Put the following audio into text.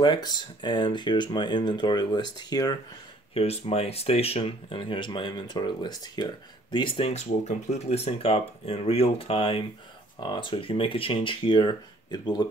Klex, and here's my inventory list here. Here's my station, and here's my inventory list here. These things will completely sync up in real time. So if you make a change here, it will